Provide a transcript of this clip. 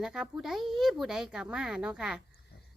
นะคะ ผู้ใดผู้ใดกลับมาเนาะค่ะ